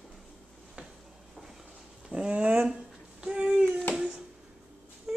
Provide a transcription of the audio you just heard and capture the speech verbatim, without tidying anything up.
And there he is.